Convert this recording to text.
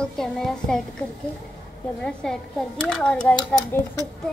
तो camera set कर दिया। और गाइस आप देख सकते हैं।